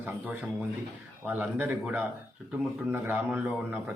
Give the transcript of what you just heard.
సంతోషం ఉంది. వాళ్ళందరికీ కూడా చుట్టుముట్టున్న గ్రామంలో ఉన్న.